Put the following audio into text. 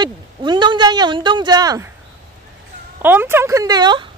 운동장이야, 운동장. 엄청 큰데요?